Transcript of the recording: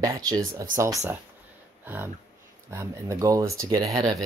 Batches of salsa. And the goal is to get ahead of